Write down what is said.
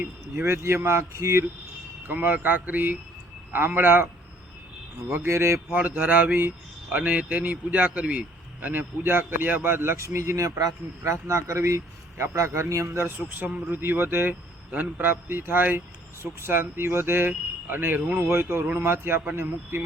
નૈવેદ્યમાં ખીર, કમળ કાકરી, આમળા વગેરે ફળ ધરાવી અને તેની પૂજા કરવી અને પૂજા કર્યા બાદ લક્ષ્મીજીને પ્રાર્થના કરવી કે આપણા ઘરની અંદર સુખ સમૃદ્ધિ વધે, ધન પ્રાપ્તિ થાય, સુખ શાંતિ વધે અને ઋણ હોય તો ઋણમાંથી આપણને મુક્તિ.